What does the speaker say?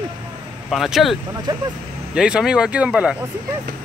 Panachel. Panachel, pues. ¿Ya hizo amigos aquí, don Pala? Oh, sí, pues.